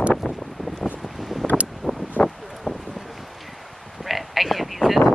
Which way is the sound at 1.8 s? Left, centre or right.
Left.